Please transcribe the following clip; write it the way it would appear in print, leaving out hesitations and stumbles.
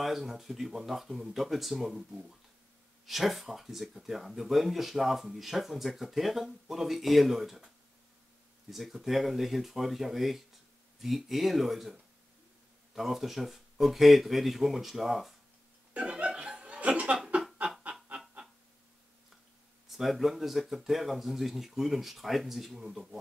Und hat für die Übernachtung im Doppelzimmer gebucht. Chef, fragt die Sekretärin, wir wollen hier schlafen, wie Chef und Sekretärin oder wie Eheleute? Die Sekretärin lächelt freudig erregt, wie Eheleute. Darauf der Chef, okay, dreh dich rum und schlaf. Zwei blonde Sekretärinnen sind sich nicht grün und streiten sich ununterbrochen.